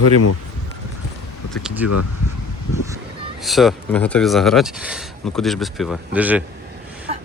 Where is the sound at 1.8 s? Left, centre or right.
Left.